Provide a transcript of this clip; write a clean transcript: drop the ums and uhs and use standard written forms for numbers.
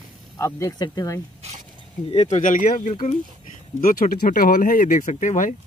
आप देख सकते हैं भाई, ये तो जल गया बिल्कुल। दो छोटे छोटे होल है, ये देख सकते हैं भाई।